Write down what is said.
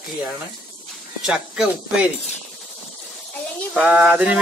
ചക്ക ഉപ്പേരി. അപ്പൊ അതിന്.